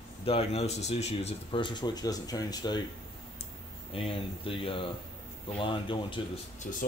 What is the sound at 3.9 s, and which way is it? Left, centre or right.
Speech, left.